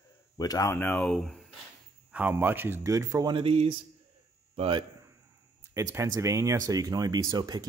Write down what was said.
Which I don't know how much is good for one of these, but it's Pennsylvania, so you can only be so picky.